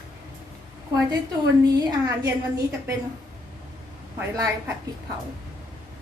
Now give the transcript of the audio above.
ครัวเจ๊จูนนี้อาหารเย็นวันนี้จะเป็น หอยลายผัดพริกเผา